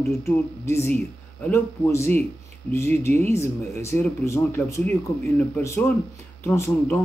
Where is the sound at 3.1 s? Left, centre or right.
Right.